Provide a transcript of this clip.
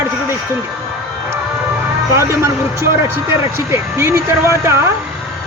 కూడా ఇస్తుంది. కాబట్టి మన వృక్షో రక్షితే రక్షితే. దీని తర్వాత.